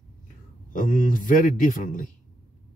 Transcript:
Very differently.